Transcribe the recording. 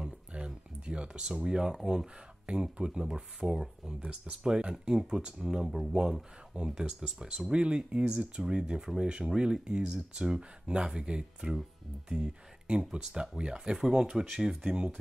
And the other. So we are on input number 4 on this display and input number 1 on this display. So really easy to read the information, really easy to navigate through the inputs that we have. If we want to achieve the